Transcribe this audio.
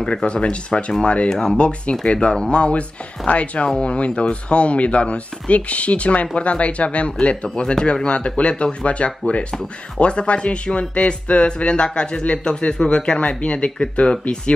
Nu cred că o să avem ce să facem mare unboxing, că e doar un mouse. Aici un Windows Home, e doar un stick și cel mai important, aici avem laptop. O să începem prima dată cu laptop și după aceea cu restul. O să facem și un test să vedem dacă acest laptop se descurcă chiar mai bine decât PC.